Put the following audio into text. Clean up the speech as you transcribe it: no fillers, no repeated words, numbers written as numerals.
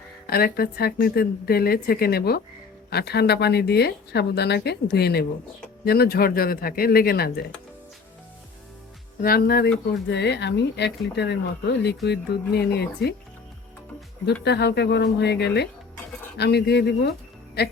আর একটা ছাঁকনিতে ঢেলে ছেঁকে নেব। আর ঠান্ডা পানি দিয়ে সাবুদানাকে ধুয়ে নেব, যেন ঝরঝরে থাকে, লেগে না যায়। রান্নার এই পর্যায়ে আমি 1 লিটারের মতো লিকুইড দুধ নিয়ে নিয়েছি। দুধটা হালকা গরম হয়ে গেলে আমি দিয়ে দিব 1